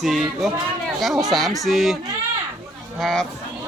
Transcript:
4 โอ้ 934 ครับ